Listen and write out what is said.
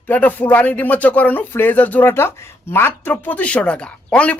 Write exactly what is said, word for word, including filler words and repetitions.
তো একটা full running ডিম বাচ্চা করানো ফ্লেজার জোড়াটা মাত্র পঁচিশশো টাকা, অনলি।